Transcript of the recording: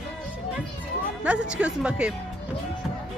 Nasıl çıkıyorsun bakayım?